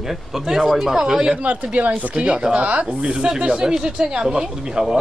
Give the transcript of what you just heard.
Nie? To od Michała To jest od i Marty, nie? Michała i od Marty Bielańskiej. Co ty gadasz? Tak. Z Bo mówię, że do siebie serdecznymi jadę. życzeniami. To masz od Michała.